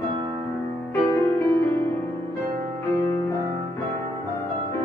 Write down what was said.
(no speech)